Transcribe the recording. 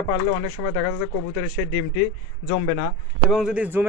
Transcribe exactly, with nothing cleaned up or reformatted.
পারলে অনেক সময় দেখা যাচ্ছে কবুতরের সেই ডিমটি জমবে না, এবং যদি জমে।